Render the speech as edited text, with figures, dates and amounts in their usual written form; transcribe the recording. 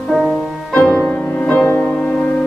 (no speech)